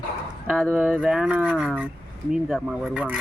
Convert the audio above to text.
அது வேணாம், மீன்காரம்மா வருவாங்க.